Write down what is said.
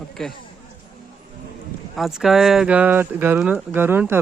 Okay. आज काय घरून घरून.